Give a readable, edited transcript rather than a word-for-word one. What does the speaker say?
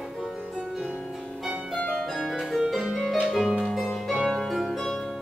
(no speech)